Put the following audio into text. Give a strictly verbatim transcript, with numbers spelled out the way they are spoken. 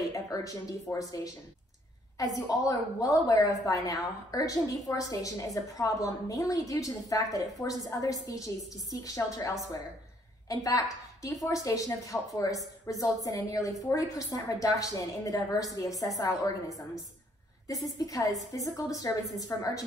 Of urchin deforestation. As you all are well aware of by now, urchin deforestation is a problem mainly due to the fact that it forces other species to seek shelter elsewhere. In fact, deforestation of kelp forests results in a nearly forty percent reduction in the diversity of sessile organisms. This is because physical disturbances from urchin